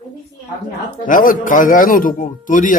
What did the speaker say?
হ্যাঁ, ওই কাগানো তো তৈরি।